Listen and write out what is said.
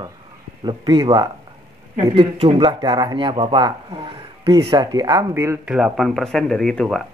Lebih, Pak. Itu jumlah darahnya Bapak. Bisa diambil 8% dari itu, Pak.